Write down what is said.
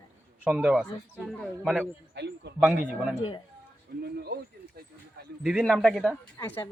সন্দেহ আছে, মানে ভাঙ্গি যাব না? দিদির নামটা কিতা? আশা।